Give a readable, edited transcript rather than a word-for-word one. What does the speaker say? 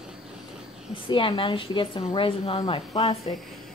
You see, I managed to get some resin on my plastic.